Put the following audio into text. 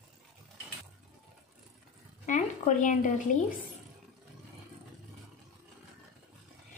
and coriander leaves.